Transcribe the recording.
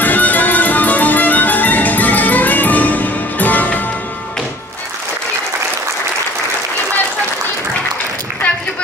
І наша плівка. Так.